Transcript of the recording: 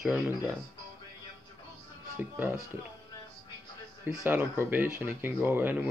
German guy. Sick bastard. He's out on probation. He can go anywhere.